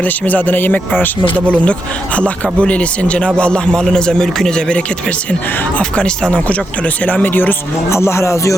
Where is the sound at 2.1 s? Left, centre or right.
Left.